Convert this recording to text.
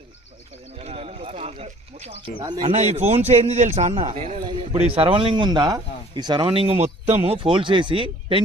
అన్న ఈ ఫోన్స్ ఏంది తెలుసా అన్న? ఇప్పుడు ఈ సరౌండింగ్ ఉందా, ఈ సరౌండింగ్ మొత్తము ఫోల్డ్ చేసి.